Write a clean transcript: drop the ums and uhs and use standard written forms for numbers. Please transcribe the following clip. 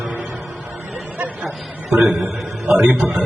ഒരു അറിയിപ്പുണ്ട്.